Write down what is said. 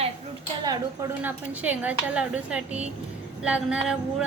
ड्रायफ्रूटच्या लाडूकडून आपण शेंगाच्या लाडूसाठी लागणारा गूळ.